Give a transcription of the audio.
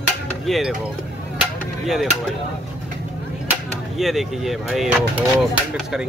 ये देखो, ये देखो भाई, ये देखिए भाई, ओहो, फिर मिक्स करेंगे।